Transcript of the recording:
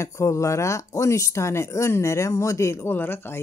Kollara, 13 tane önlere model olarak ayırdım.